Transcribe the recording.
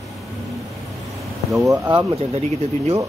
Lower arm macam tadi kita tunjuk.